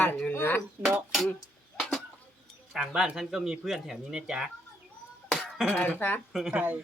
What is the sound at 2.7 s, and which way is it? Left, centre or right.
Speech, centre.